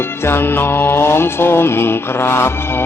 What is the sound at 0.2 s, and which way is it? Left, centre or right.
Mantra, left.